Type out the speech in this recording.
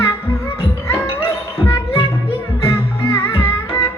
ากนักเอ้ยมันรักยิ่งหนักหนา